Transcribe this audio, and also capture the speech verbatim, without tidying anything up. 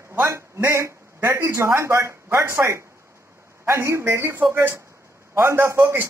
One name, that is Johann Gott Gottfried, and he mainly focused on the folk.